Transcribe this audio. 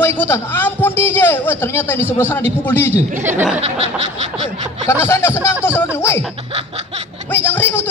Ikutan, ampun DJ. Wah, ternyata yang di sebelah sana dipukul DJ. Karena saya ndak senang tuh, saya bilang, "Weh, weh, jangan ribut tuh.